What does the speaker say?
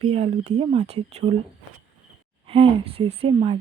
আলু দিয়ে মাছের ঝোল। হ্যাঁ, শেষে মাছ।